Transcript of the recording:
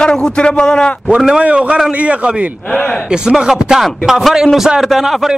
Qaran ku tiro badanaa. Warnimayow, qaran iyo qabiil isma qabtaan. Afar inusa ertaana afar.